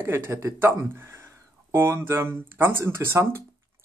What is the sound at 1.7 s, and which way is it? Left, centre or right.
Speech, right.